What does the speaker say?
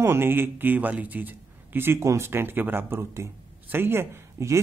होने ये के वाली चीज किसी कांस्टेंट के बराबर होते हैं, सही है। ये।